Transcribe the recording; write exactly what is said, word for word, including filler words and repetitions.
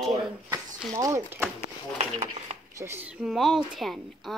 Getting smaller ten. It's a small ten.